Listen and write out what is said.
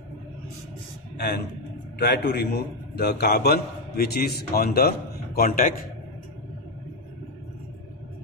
and try to remove the carbon which is on the contact.